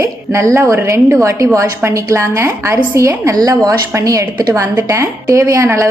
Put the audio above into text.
நல்லா ஒரு 2 வாட்டி வாஷ் பண்ணிக்கலாங்க. அரிசியை நல்லா வாஷ் பண்ணி எடுத்துட்டு வந்துட்டேன். தேவையான அளவு.